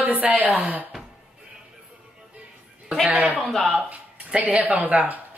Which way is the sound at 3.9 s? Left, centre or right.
Right.